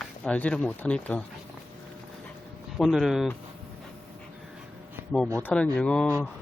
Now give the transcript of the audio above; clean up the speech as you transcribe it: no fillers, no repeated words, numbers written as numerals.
알지를 못하니까 오늘은 뭐 못하는 영어.